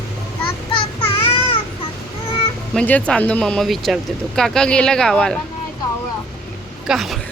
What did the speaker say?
म्हणजे चांदू मामा विचारते तो. काका गेला गावाला. कावळा. का?